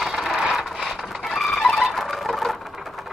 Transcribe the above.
(no speech)